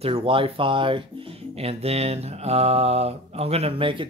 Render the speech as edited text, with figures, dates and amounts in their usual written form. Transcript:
through Wi-Fi, and then I'm going to make it